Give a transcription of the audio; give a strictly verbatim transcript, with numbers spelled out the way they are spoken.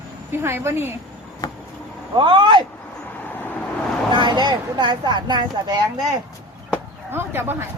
สิให้บ่นี่ โอ้ย นายเด้คุณนายศาสตร์นายแสดงเด้ เอ้าจะบ่ให้